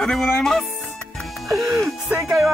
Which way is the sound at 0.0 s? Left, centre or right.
Centre.